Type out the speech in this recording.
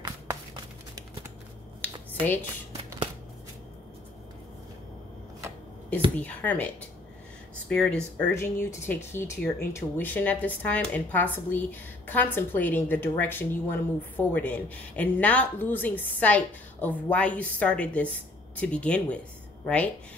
Sage is the Hermit. Spirit is urging you to take heed to your intuition at this time and possibly contemplating the direction you want to move forward in and not losing sight of why you started this to begin with, right?